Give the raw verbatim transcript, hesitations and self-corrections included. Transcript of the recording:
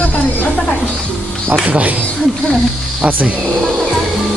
あったかい。あったかい。暑い。